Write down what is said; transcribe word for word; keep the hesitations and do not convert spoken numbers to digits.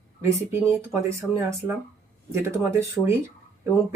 Recipe নিয়ে তোমাদের সামনে আসলাম, যেটা তোমাদের শরীর এবং।